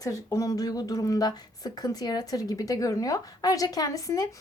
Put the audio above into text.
Onun duygu durumunda sıkıntı yaratır gibi de görünüyor. Ayrıca kendisini